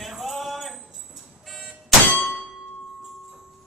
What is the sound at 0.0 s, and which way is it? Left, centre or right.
Music, centre.